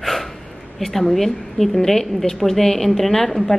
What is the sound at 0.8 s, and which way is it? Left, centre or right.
A woman's voice, centre.